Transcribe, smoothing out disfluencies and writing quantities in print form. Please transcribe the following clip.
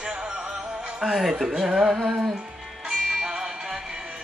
Ai Tuhan.